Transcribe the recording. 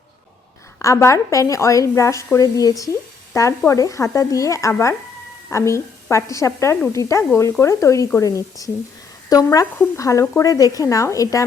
আবার প্যানে oil brush করে দিয়েছি। তারপরে হাতা দিয়ে আবার আমি পাটিসাপটার রুটিটা গোল করে তৈরি করে নিচ্ছি। তোমরা খুব ভালো করে দেখে নাও এটা।